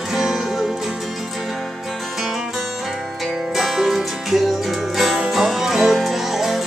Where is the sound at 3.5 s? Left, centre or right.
Centre.